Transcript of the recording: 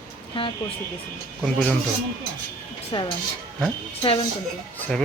হ্যাঁ, করছি কিছু। কোন পর্যন্ত? 7। হ্যাঁ? 7 পর্যন্ত। 7।